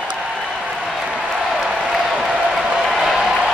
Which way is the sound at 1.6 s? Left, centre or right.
Centre.